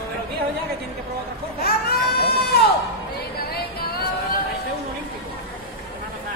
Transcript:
Los viejos ya que tienen que probar otra cosa. ¡Vamos! Venga, venga, vamos. Ese es un olímpico.